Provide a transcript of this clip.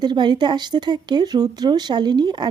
বাড়িতে আসতে থাকে রুদ্র, শালিনী আর।